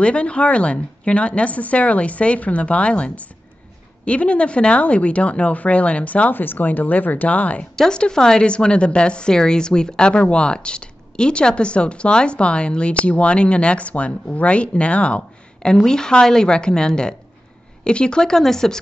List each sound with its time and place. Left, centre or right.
0.0 s a woman's voice: left
6.3 s speech: left
7.7 s a woman's voice: centre